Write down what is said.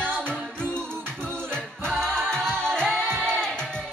Ru pure pare.